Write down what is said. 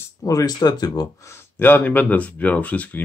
Może i stety, bo ja nie będę zbierał wszystkich.